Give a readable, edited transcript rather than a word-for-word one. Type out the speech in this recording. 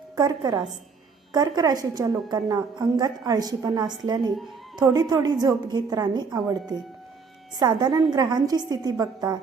कर्क रास. कर्क राशीच्या लोकांना अंगात आळशीपणा असल्याने थोडी थोडी झोप घेत राहणे आवडते. साधारण ग्रहांची स्थिती बघता.